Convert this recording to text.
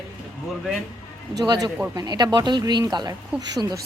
বলবেন, যোগাযোগ করবেন। এটা bottle green colour, খুব সুন্দর।